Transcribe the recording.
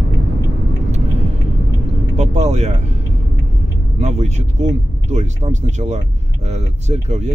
Попал я на вычетку, то есть там сначала церковь, я